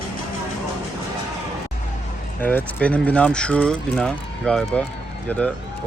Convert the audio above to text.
Evet, benim binam şu bina galiba ya da.